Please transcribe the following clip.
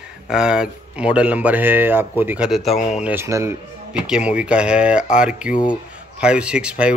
Model number है, आपको दिखा देता हूँ। National PK movie का है RQ565।